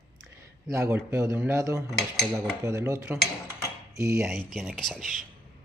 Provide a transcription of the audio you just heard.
La golpeo de un lado, después la golpeo del otro y ahí tiene que salir.